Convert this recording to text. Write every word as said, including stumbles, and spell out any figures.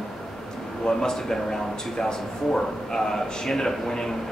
Well, it must have been around two thousand four. Uh, she ended up winning.